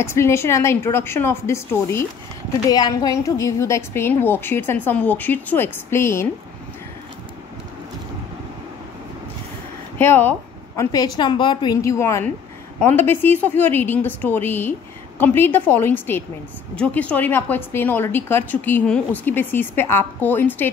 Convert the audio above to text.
Explanation and the introduction of this story. Today I am going to give you the explained worksheets and some worksheets to explain. Here on page number 21, on the basis of your reading the story, complete the following statements. जो कि story मैं आपको explain already कर चुकी हूँ, उसकी basis पे आपको इन